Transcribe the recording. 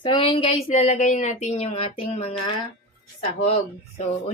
So, ngayon guys, lalagay natin yung ating mga sahog. So,